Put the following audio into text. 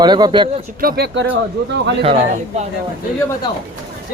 પડેકો pack. કેટલો pack કર્યો જોતો ખાલી. હા. તમે બતાવો.